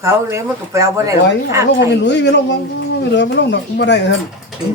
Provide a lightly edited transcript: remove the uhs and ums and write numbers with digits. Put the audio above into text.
เขาเลยมันก็ไปเอาบ่ได้ โอ้ยเอาลงมาไปลุยไปลงมาไปเลยไปลงดอกบ่ได้ท่าน